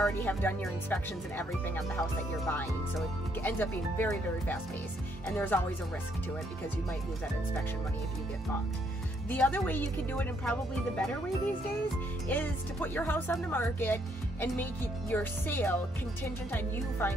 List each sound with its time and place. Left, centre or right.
0.0 s speech: centre
9.3 s speech: centre
12.3 s speech: centre